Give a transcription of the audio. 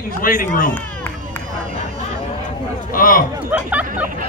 Waiting room. Oh.